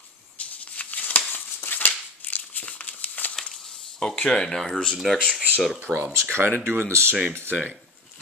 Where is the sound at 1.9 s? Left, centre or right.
Left.